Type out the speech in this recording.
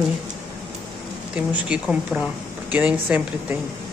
Temos que comprar, porque nem sempre tem.